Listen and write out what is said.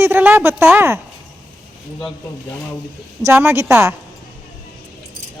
ಇದ್ರಲ್ಲ, ಬತ್ತಾ? ಜಾಮಾಗೀತಾ.